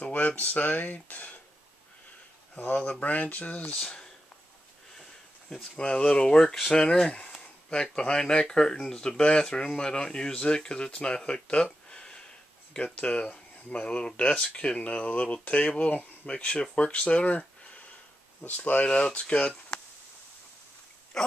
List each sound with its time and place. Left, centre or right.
0.0 s a sound: left
0.4 s speech: left
2.5 s speech: left
3.8 s speech: centre
5.5 s speech: centre